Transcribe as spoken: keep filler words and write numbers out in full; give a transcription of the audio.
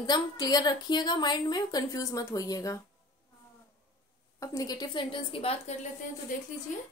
एकदम क्लियर रखिएगा माइंड में, कंफ्यूज मत होइएगा। अब निगेटिव सेंटेंस की बात कर लेते हैं, तो देख लीजिए।